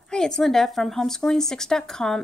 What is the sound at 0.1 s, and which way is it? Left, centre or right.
A woman's voice, centre.